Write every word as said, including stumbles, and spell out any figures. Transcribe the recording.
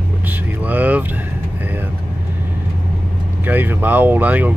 which he loved, and gave him my old angle.